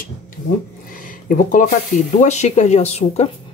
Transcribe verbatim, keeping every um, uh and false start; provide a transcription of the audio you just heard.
Tá bom? Eu vou colocar aqui duas xícaras de açúcar.